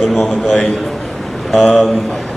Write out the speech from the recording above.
Go raibh maith agaibh.